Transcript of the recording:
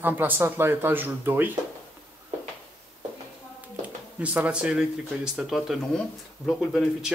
Amplasat la etajul 2. Instalația electrică este toată nouă. Blocul beneficiază